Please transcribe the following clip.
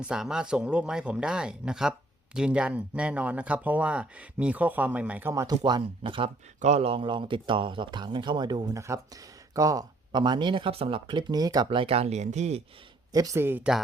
สามารถส่งรูปมาให้ผมได้นะครับ ยืนยันแน่นอนนะครับ เพราะว่ามีข้อความใหม่ๆเข้ามาทุกวันนะครับ ก็ลองติดต่อสอบถามกันเข้ามาดูนะครับ ก็ประมาณนี้นะครับสำหรับคลิปนี้กับรายการเหรียญที่ FC จะ